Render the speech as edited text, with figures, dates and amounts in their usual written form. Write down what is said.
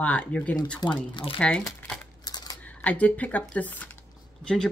You're getting 20, okay? I did pick up this ginger.